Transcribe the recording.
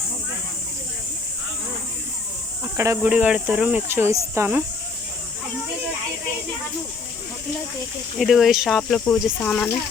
అక్కడ గుడి కడుతురు, మీకు చూపిస్తాను. ఇది ఈ షాప్లో పూజ సామాను.